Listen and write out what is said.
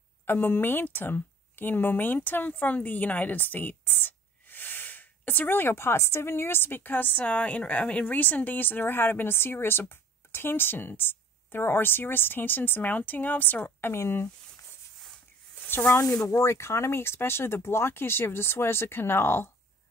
A momentum, gain momentum from the United States. It's really a positive news because in recent days there have been a series of tensions. There are serious tensions mounting up. So, I mean, surrounding the war economy, especially the blockage of the Suez Canal.